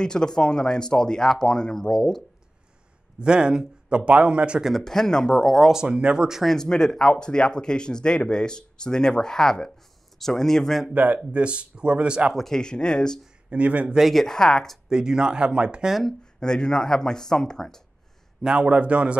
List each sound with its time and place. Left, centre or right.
0.0 s speech: centre
3.2 s a man's voice: centre
4.8 s speech: centre
5.7 s speech: centre
6.4 s speech: centre
10.9 s a man's voice: right
12.4 s speech: centre
13.5 s a man's voice: right
13.9 s speech: centre
14.2 s speech: centre
14.9 s speech: centre
15.9 s speech: centre
16.3 s speech: centre
18.4 s a man's voice: right